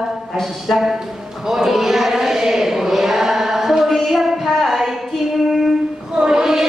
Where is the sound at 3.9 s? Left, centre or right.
Centre.